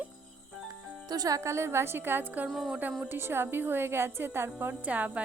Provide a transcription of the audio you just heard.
তো সকালের বাসি কাজকর্ম মোটামুটি সবই হয়ে গেছে, তারপর চা।